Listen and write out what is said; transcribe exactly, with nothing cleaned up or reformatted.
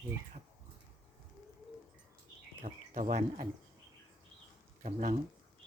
นี่ครับ กับตะวันอัน กำลัง